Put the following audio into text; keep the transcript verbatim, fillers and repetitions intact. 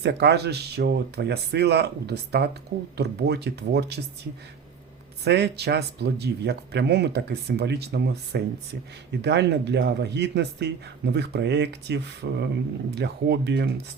Каже, що твоя сила у достатку, турботі, творчості. Це час плодів, як в прямому, так і в символічному сенсі. Ідеально для вагітності, нових проєктів, ем, для хобі.